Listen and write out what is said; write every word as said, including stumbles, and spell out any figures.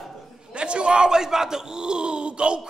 That you always about to, ooh, go